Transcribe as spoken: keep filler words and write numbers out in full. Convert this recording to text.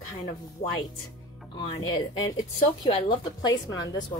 kind of white on it, and it's so cute. I love the placement on this one.